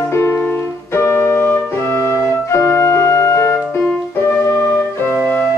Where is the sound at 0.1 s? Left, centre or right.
Left.